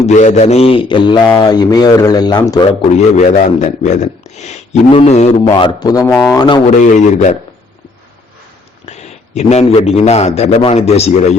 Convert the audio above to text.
வேதனை எல்லா இமையவர்கள் எல்லாம் தொழக்கூடிய வேதாந்தன் வேதன். இன்னொன்று ரொம்ப அற்புதமான உரை எழுதியிருக்கார். என்னன்னு கேட்டீங்கன்னா, தண்டபாணி தேசிகர்.